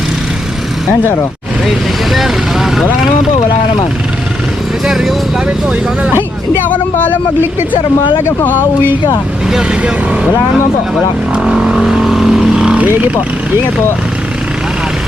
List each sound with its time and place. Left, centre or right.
2.1 s speech: centre
4.9 s speech: centre
6.7 s speech: left
11.3 s vehicle: right